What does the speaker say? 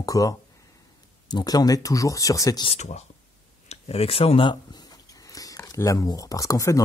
Encore. Donc là, on est toujours sur cette histoire. Et avec ça, on a l'amour. Parce qu'en fait, dans